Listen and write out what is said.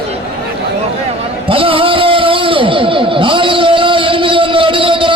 16వ round 4800 అడుగుల.